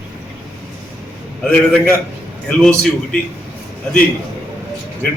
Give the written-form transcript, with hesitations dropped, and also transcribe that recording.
అదేవిధంగా ఎల్ఓసి ఒకటి, అది 2.